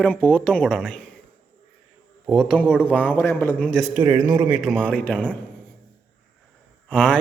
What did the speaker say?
പോത്തങ്കോടാണേ. പോത്തൻകോട് വാവറ അമ്പലത്തിൽ നിന്ന് ജസ്റ്റ് ഒരു 700 മീറ്റർ മാറിയിട്ടാണ്.